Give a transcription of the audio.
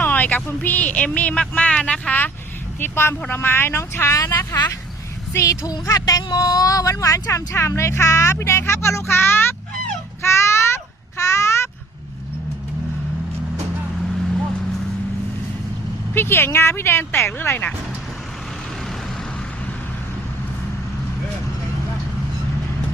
หน่อยกับคุณพี่เอมมี่มากๆนะคะ ที่ป้อนผลไม้น้องช้างนะคะ สี่ถุงค่ะแตงโมหวานๆฉ่ำๆเลยครับ พี่แดงครับกับลูกครับ ครับครับ พี่เขียนงาพี่แดงแตกหรืออะไรน่ะ